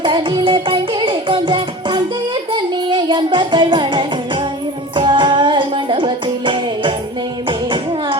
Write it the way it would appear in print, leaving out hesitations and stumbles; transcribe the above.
தனிலே பைங்கிளி கொஞ்ச அங்கைய கண்ணியை அன்பர்கள் வணங்க ஆயிரம் கால் மண்டபத்திலே அன்னை மீனா.